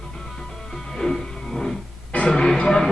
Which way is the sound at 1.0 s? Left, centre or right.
Centre.